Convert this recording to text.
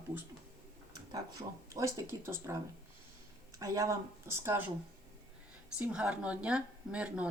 Капусту. Так що ось такі то справи. А я вам скажу всім гарного дня, мирного.